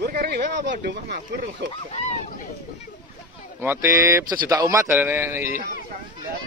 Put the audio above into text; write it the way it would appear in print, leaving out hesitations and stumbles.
Kari wae apa do mah mabur kok. Motif sejuta umat jarene iki.